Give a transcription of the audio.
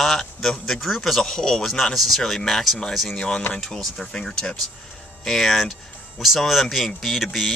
The group as a whole was not necessarily maximizing the online tools at their fingertips. And with some of them being B2B,